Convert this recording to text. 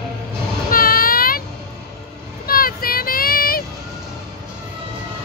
Come on! Come on, Sammy!